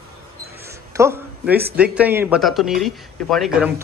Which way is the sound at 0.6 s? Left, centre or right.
Centre.